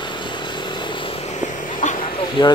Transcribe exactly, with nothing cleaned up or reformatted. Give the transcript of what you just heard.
You're